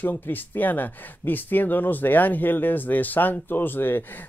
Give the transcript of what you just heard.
Cristiana, vistiéndonos de ángeles, de santos, de